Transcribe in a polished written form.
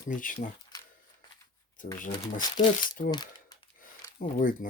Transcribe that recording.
Космічна. Це вже мистецтво. Ну, видно.